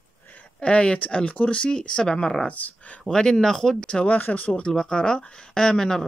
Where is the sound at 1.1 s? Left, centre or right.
Left.